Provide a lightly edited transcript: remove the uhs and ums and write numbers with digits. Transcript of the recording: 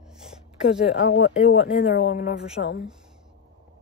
Because it wasn't in there long enough or something.